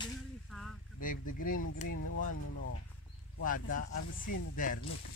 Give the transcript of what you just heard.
Babe, the green, green one, no. Guarda, I've seen there, look.